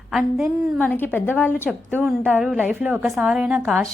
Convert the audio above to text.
And then మనకి పెద్దవాళ్ళు చెప్తూ ఉంటారు, లైఫ్లో ఒకసారైనా కాశీ.